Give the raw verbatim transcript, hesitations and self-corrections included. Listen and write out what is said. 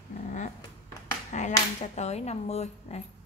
Đó. hai mươi lăm cho tới năm mươi này.